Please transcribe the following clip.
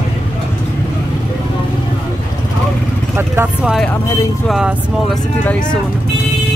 But that's why I'm heading to a smaller city very soon.